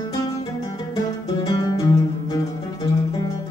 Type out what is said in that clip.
(no speech)